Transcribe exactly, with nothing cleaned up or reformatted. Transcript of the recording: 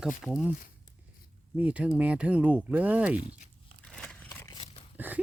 ครับผม มีทั้งแม่ทั้งลูกเลย